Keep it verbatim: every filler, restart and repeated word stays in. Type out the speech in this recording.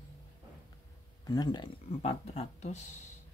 Benar enggak ini? empat ratus.